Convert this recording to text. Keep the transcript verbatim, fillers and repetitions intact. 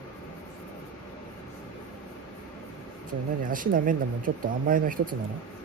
それ何、足舐めんのもちょっと甘えの一つなの？